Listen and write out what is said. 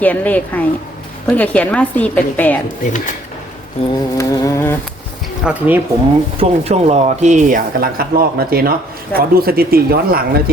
ขียนเลขให้เพิ่นก็เขียนมา488 เต็ม เอาทีนี้ผมช่วงรอที่กำลังคัดลอกนะเจเนาะขอดูสถิติย้อนหลังนะเจ